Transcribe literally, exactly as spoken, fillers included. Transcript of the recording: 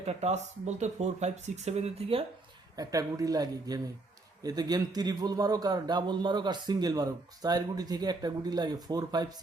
একটা টাচ বলতে four five six সেভেনের থেকে একটা গুটি লাগে গেমে। এতে গেম ত্রিপল মারুক আর ডাবল মারুক আর সিঙ্গেল মারুক, চার গুটি থেকে একটা গুটি লাগে, ফোর ফাইভ।